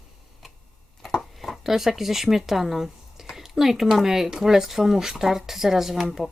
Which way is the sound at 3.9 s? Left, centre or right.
Centre.